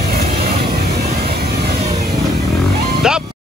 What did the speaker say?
Da.